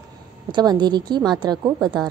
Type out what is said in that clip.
मतलब अंधेरे की मात्रा को बता।